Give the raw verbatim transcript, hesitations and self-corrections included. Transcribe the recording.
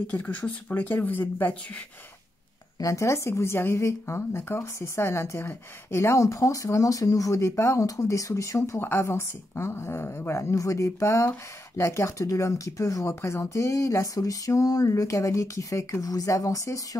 Quelque chose pour lequel vous êtes battu. L'intérêt, c'est que vous y arrivez, hein, d'accord? C'est ça l'intérêt. Et là, on prend vraiment ce nouveau départ, on trouve des solutions pour avancer. Hein, euh, voilà, nouveau départ, la carte de l'homme qui peut vous représenter, la solution, le cavalier qui fait que vous avancez sur